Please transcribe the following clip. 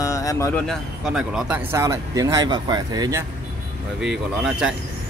Em nói luôn nhá, con này của nó tại sao lại tiếng hay và khỏe thế nhá? Bởi vì của nó là chạy.